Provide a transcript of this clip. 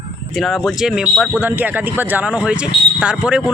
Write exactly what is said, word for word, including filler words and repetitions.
তেনারা বলছে মেম্বার প্রধানকে একাধিকবার জানানো হয়েছে, তারপরেও কোনো।